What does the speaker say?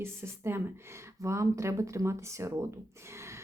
Системи. Вам треба триматися роду.